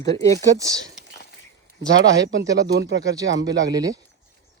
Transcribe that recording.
तर एकच झाड आहे, पण त्याला दोन प्रकारचे आंबे लागलेले.